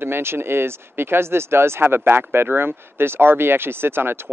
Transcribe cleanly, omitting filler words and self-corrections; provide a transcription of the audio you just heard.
To mention is because this does have a back bedroom, this RV actually sits on a